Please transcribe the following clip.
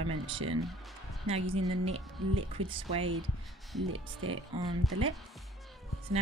Dimension. Now using the NIK Liquid Suede lipstick on the lip. So now